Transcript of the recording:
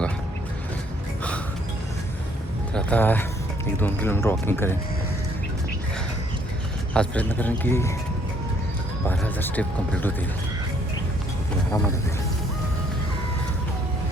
तर आता 1-2 kilometre walking करेन. आज प्रयत्न करेन की 12,000 स्टेप कंप्लीट होतील, आरामात होतील.